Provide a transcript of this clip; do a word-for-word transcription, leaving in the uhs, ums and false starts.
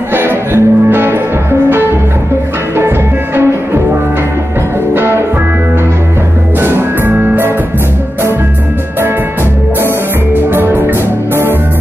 (no speech)